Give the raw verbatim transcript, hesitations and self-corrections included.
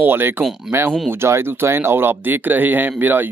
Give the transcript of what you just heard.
वालेकुम, मैं हूं मुजाहिद हुसैन और आप देख रहे हैं मेरा।